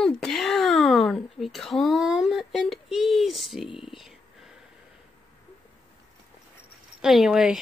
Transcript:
Down. Be calm and easy. Anyway,